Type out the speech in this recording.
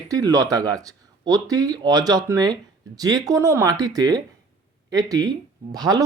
একটি লতা গাছ। অতি অযত্নে যে কোনো মাটিতে এটি ভালো।